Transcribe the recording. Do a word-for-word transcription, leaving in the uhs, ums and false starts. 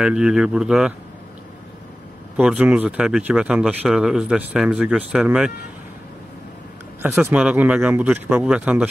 Eləyir burada. Borcumuzdur təbii ki, vətəndaşlara da öz dəstəyimizi göstərmək. Əsas maraqlı məqam budur ki, bu vətəndaş.